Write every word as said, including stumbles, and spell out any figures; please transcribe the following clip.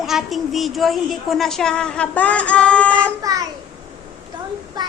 Ating video, hindi ko na siya hahabaan. Bye. Don't.